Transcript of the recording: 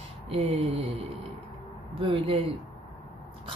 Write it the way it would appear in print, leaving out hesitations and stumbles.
Böyle.